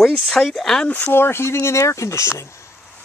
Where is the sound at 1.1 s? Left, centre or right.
Left.